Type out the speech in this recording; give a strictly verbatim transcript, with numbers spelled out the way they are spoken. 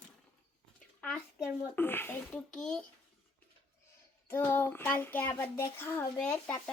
আজকের মতো এইটুকুই। তো কালকে আবার দেখা হবে। টাটা।